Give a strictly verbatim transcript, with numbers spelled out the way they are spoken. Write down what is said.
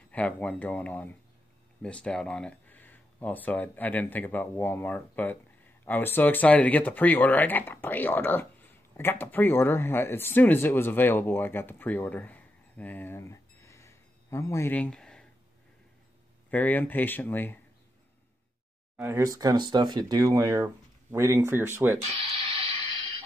Have one going on. Missed out on it. Also, I, I didn't think about Walmart, but I was so excited to get the pre-order. I got the pre-order. I got the pre-order. I, as soon as it was available, I got the pre-order. And I'm waiting very impatiently. Uh, here's the kind of stuff you do when you're waiting for your Switch.